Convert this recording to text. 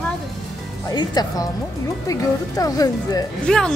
Ay, ilk defa mı? Yok be, gördük daha önce. Rüya.